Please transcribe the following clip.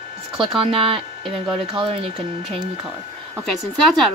Just click on that and then go to color and you can change the color. Okay, since that's out